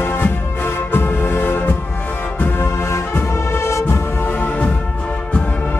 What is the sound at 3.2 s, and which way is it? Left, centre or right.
Music, left.